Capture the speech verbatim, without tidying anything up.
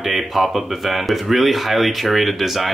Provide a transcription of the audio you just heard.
Day pop-up event with really highly curated design.